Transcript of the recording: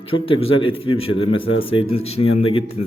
Çok da güzel, etkili bir şeydir. Mesela sevdiğiniz kişinin yanına gittiniz.